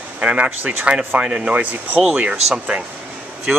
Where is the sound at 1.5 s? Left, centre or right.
Right.